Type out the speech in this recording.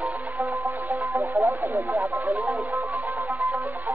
يا حلاوتك يا شيخ عبد الحميد.